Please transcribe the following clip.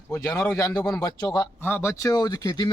वो जानवरों को जान दो, पण बच्चों का? हाँ, बच्चे वो जो खेती में।